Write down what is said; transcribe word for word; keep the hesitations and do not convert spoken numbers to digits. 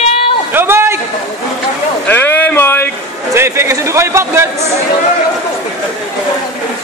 Yo Mike! Hey Mike! Twee vingers in de rode badmuts!